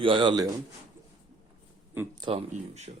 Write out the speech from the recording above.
Bir ayarlayalım. Hı, tamam, iyiymiş ya.